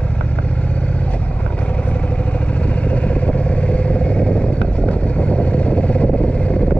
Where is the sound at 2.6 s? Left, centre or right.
Left.